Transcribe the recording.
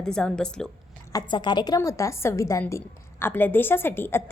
जाऊन बसलो. आजचा कार्यक्रम होता संविधान दिन. आपल्या देशासाठी.